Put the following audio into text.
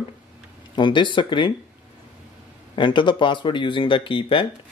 On this screen, enter the password using the keypad.